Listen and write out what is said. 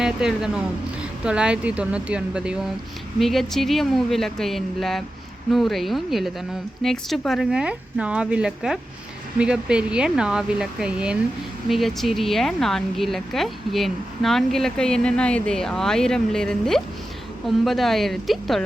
எழுதணும்? 999ஐயும் மிகச்சிறிய மூவிலக்க எண்ணில் 100ஐயும் எழுதணும். நெக்ஸ்ட்டு பாருங்கள், நாவிலக்க மிகப்பெரிய நாவிலக்க எண், மிகச்சிறிய நான்கிலக்க எண். நான்கிலக்க எண்ணுனா இது 1000லேருந்து 9900.